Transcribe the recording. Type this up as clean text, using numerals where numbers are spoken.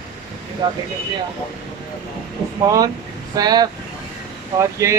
ये आप देख सकते हैं उस्मान, सैफ और ये।